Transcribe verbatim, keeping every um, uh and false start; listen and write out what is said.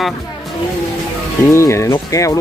นี่นกแก้ว